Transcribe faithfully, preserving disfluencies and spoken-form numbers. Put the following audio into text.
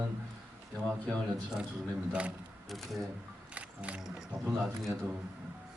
영화 기항을 연출한 조준혜입니다. 이렇게 어, 바쁜 와중에도.